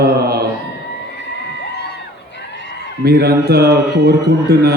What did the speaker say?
మీరంతా కోరుకుంటున్న.